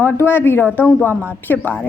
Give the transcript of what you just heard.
တွဲပြီးတော့သုံးသွားမှာဖြစ်ပါတယ်။